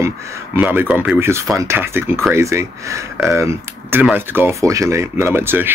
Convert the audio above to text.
Miami Grand Prix, which was fantastic and crazy. Didn't manage to go, unfortunately. And then I went to